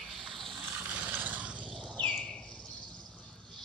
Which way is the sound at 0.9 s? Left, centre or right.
Right.